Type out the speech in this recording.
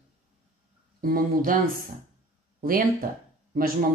Uma mudança lenta, mas uma